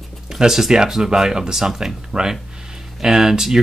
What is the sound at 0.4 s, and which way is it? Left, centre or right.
Speech, centre.